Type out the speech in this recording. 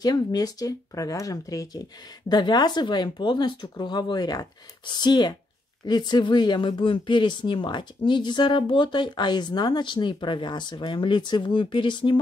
Вместе провяжем третий. Довязываем полностью круговой ряд. Все лицевые мы будем переснимать нить за работой, а изнаночные провязываем. Лицевую переснимаем.